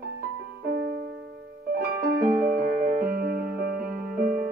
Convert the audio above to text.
(no speech)